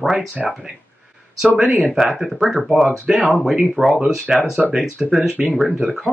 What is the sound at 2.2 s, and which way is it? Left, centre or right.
Speech, centre.